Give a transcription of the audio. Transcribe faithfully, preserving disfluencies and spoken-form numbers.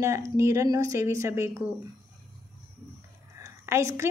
ನೀರನ್ನು ಸೇವಿಸಬೇಕು. Ice cream.